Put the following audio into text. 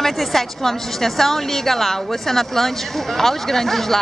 97 km de extensão, liga lá o Oceano Atlântico aos Grandes Lagos.